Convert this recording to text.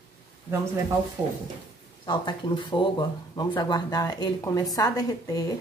Vamos levar ao fogo. O sal tá aqui no fogo, ó. Vamos aguardar ele começar a derreter.